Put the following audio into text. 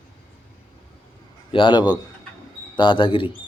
हे आलं बघ दादागिरी.